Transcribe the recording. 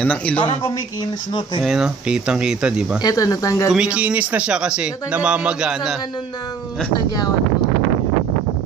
Ng ilong. Parang kumikinis no, te. Ayun o, kitang-kita, di ba? Eto, natanggal ko Kumikinis na siya kasi Natanggal ko yung namamagana. isang ano ng tagyawat ko.